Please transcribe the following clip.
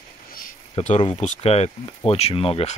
который выпускает очень много.